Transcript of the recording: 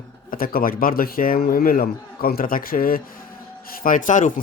Atakować. Bardzo się mylą. Kontratak Szwajcarów.